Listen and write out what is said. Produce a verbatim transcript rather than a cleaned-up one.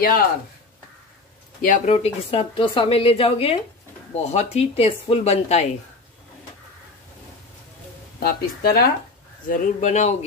यार ये आप रोटी के साथ डोसा में ले जाओगे, बहुत ही टेस्टफुल बनता है। तो आप इस तरह जरूर बनाओगे।